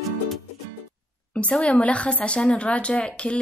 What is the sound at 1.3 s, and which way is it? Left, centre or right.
A woman's voice, left.